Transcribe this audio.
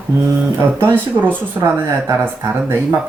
어떤 식으로 수술하느냐에 따라서 다른데 이마.